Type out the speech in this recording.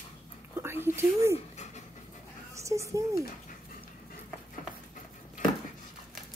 What are you doing? You're so silly.